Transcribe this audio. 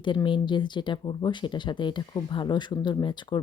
ঈদের main dress যেটা পরবো সেটার সাথে এটা খুব ভালো সুন্দর ম্যাচ করবে।